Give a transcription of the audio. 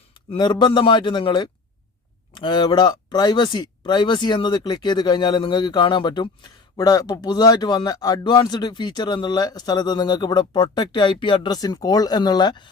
നിർബന്ധമായിട്ട് നിങ്ങൾ ഇവിടെ പ്രൈവസി എന്നത് ക്ലിക്ക് ചെയ്ത് കഴിഞ്ഞാൽ നിങ്ങൾക്ക് കാണാൻ പറ്റും. ഇവിടെ ഇപ്പോൾ പുതുതായിട്ട് വന്ന അഡ്വാൻസ്ഡ് ഫീച്ചർ എന്നുള്ള സ്ഥലത്ത് നിങ്ങൾക്ക് ഇവിടെ protect IP address in call എന്നുള്ള